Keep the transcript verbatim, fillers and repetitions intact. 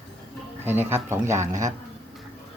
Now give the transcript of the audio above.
แค่นี้ครับสองอย่างนะครับ